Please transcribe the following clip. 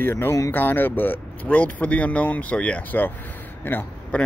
The unknown, kind of, but thrilled for the unknown. So yeah, so, you know, but.